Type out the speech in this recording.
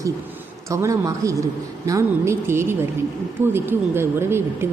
கவனமாக இரு. நான் உன்னைத் தேடி வருவேன். இப்போதைக்கு உங்கள் உறவை விட்டு.